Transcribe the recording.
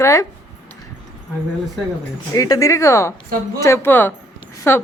నాకు తెలిసే కదా. ఇటు తిరుగు, చెప్పు.